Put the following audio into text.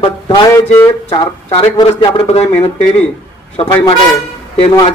બધાએ જે ચારેક વર્ષથી આપણે બધાએ મહેનત કરી સફાઈ માટે, તેનો.